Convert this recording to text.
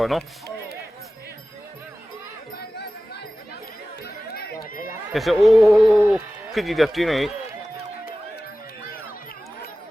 No? Che se, oh, che gli tiene.